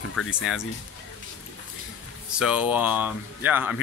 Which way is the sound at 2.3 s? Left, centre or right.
Centre.